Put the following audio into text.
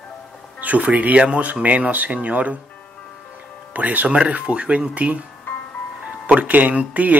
Sufriríamos menos, Señor. Por eso me refugio en ti, porque en ti.